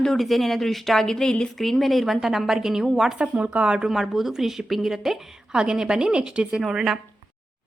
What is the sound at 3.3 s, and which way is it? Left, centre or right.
Speech, right.